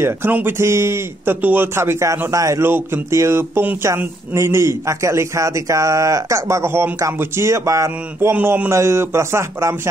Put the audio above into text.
ក្នុងពិធីទទួលថវិកានោះដែរ លោកជំទាវពងច័ន្ទនីនី អគ្គលេខាធិការកាកបាទក្រហមកម្ពុជា បានពំនាំនៅប្រសាសន៍ផ្ដាំ។